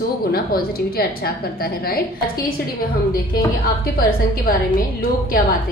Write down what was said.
100 गुना positivity अच्छा करता है, राइट। आज के इस वीडियो में हम देखेंगे आपके पर्सन के बारे में लोग क्या बातें।